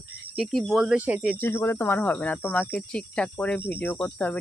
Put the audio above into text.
কে কী বলবে সে টেনশন করলে তোমার হবে না, তোমাকে ঠিকঠাক করে ভিডিও করতে হবে।